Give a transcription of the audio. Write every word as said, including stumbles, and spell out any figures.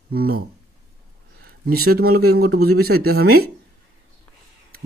ন। নিশ্চয় তোমালোকে এই অংকটো বুজি পাইছা। এতিয়া আমি।